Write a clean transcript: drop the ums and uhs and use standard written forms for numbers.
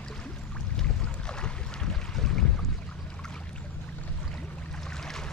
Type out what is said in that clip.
(no speech)